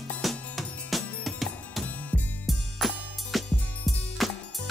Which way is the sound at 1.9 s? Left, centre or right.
Left.